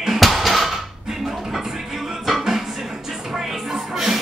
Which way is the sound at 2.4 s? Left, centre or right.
Centre.